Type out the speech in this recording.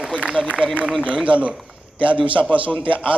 उपजिल्हाधिकारी म्हणून जॉईन झालो त्या दिवसापासून ते आज.